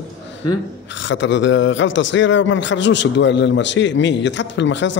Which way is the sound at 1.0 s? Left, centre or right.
Left.